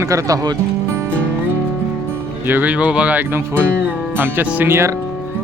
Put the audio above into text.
करत आहोत. योगेश भाऊ बघा, एकदम फुल आमच्या सिनियर.